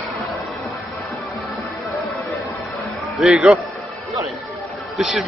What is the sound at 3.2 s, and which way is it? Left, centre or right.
Speech, centre.